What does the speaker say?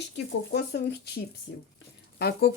Кокосових чіпсів. А